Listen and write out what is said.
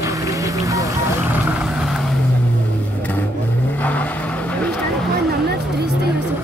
Номер 300.